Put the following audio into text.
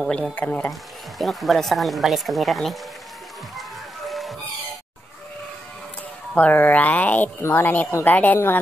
Balik ang kamera. Di mo kabalo sa nagbalik kamera ni. Alright, mao na ni akong garden, mga.